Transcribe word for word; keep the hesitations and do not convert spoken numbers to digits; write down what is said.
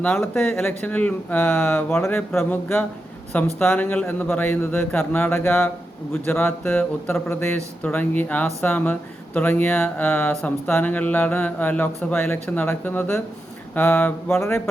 നാളത്തെ ഇലക്ഷനിൽ വളരെ പ്രമുഖ സംസ്ഥാനങ്ങൾ എന്ന് പറയുന്നത് കർണാടക, ഗുജറാത്ത്, ഉത്തർപ്രദേശ് തുടങ്ങി ആസാം തുടങ്ങിയ സംസ്ഥാനങ്ങളിലാണ് ലോക്സഭാ ഇലക്ഷൻ നടക്കുന്നത്. വളരെ.